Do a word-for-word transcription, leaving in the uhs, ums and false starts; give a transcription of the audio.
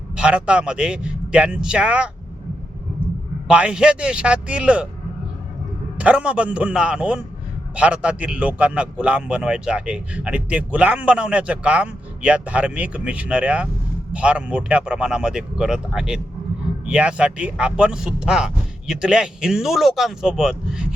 भारतामध्ये त्यांच्या बाह्य देशातील धर्मबंधूंना आणून भारतातील लोकांना गुलाम बनवायचं आहे आणि ते गुलाम बनवण्याचं काम या धार्मिक मिशनऱ्या फार मोठ्या प्रमाणामध्ये करत आहेत. यासाठी आपण सुद्धा इथल्या हिंदू लोकांसोबत.